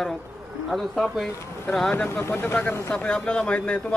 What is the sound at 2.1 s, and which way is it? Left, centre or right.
Speech, left.